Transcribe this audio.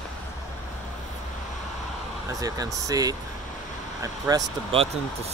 As you can see, I pressed the button to